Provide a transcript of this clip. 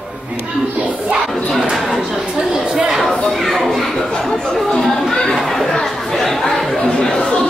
陈子轩。